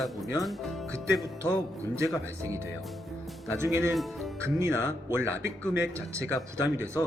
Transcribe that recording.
보면 그때부터 문제가 발생이 돼요. 나중에는 금리나 월 납입 금액 자체가 부담이 돼서.